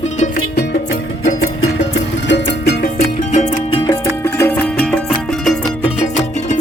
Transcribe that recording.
(no speech)